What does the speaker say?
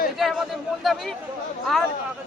এটাই আমাদের মূল দাবি। আর